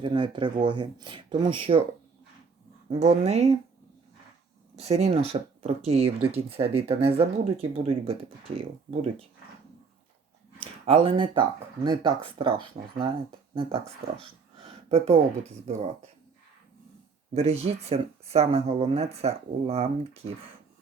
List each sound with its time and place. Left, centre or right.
0.0 s speech: centre
2.9 s speech: right
4.8 s speech: right
10.6 s speech: right
17.3 s speech: right